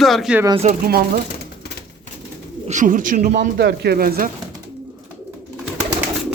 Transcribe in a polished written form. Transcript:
Da erkeğe benzer dumanlı. Şu hırçın dumanlı da erkeğe benzer.